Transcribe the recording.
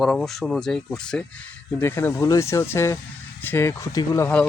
পরামর্শ অনুযায়ী করছে, কিন্তু এখানে ভুল হয়েছে হচ্ছে সে খুঁটিগুলো ভালো।